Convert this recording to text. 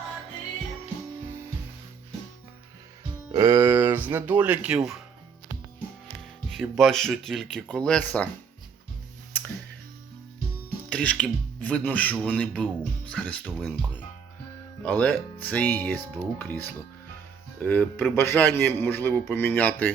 З недоліків хіба що тільки колеса. Трішки видно, що вони БУ з хрестовинкою. Але це і є БУ крісло. При бажанні можливо поміняти.